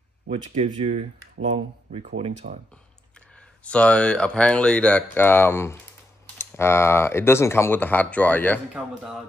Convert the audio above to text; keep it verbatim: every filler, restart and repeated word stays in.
Which gives you long recording time. So apparently that um, uh, it doesn't come with the hard drive, yeah? It doesn't come with the hard.